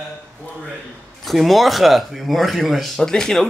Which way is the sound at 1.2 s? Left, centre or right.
Centre.